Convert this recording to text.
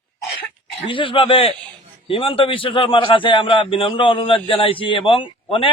বিশেষভাবে হিমন্ত বিশ্ব শর্মার কাছে আমরা বিনম্র অনুরোধ জানাইছি এবং অনেক।